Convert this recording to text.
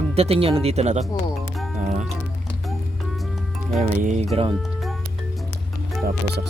Dating nyo nandito na to? Oo. Ah. Ayun, may ground. Tapos.